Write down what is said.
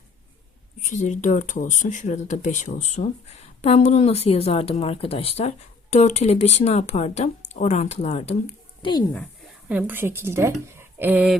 3 üzeri 4 olsun. Şurada da 5 olsun. Ben bunu nasıl yazardım arkadaşlar? 4 ile 5'i ne yapardım? Orantılardım. Değil mi? Hani bu şekilde.